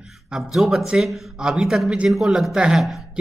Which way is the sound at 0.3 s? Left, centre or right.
Centre.